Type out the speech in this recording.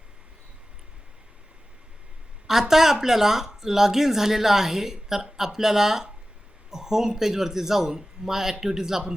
आता आपल्याला log in झालेलं आहे, तर आपल्याला होम पेजवरती जाऊन माय ॲक्टिव्हिटीजला आपण.